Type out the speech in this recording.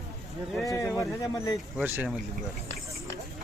वर्षाच्या मधले. वर्षाच्या मधली, बरं.